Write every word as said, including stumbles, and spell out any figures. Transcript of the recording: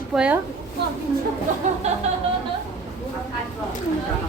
싶어요?